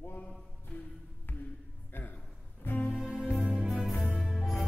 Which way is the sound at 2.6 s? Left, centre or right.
Left.